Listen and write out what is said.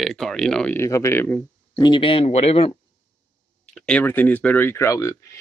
car. You know, you have a minivan, whatever, everything is very crowded.